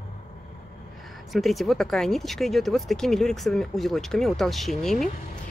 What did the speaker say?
Смотрите, вот такая ниточка идет, и вот с такими люрексовыми узелочками, утолщениями.